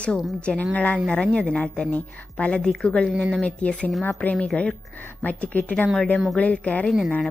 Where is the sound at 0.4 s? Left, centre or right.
Centre.